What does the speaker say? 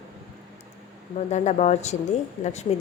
దండ బాగా వచ్చింది. లక్ష్మీ.